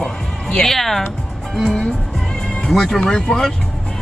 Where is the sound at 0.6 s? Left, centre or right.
Centre.